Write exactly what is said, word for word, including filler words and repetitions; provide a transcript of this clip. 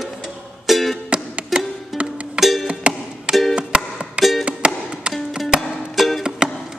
(no speech)